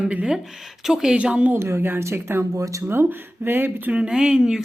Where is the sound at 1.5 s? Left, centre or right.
Right.